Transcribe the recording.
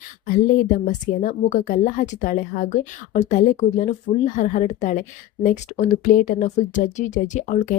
ಅಲ್ಲೇ ಇದ್ದ ಮಸಿಯನ್ನು ಮುಖಕ್ಕೆಲ್ಲ ಹಚ್ಚುತ್ತಾಳೆ. ಹಾಗೆ ಅವಳ ತಲೆ ಕೂದಲನ್ನು ಫುಲ್ ಹರಡ್ತಾಳೆ. ನೆಕ್ಸ್ಟ್ ಒಂದು ಪ್ಲೇಟನ್ನು ಫುಲ್ ಜಜ್ಜಿ ಜಜ್ಜಿ ಅವಳ ಕೈ.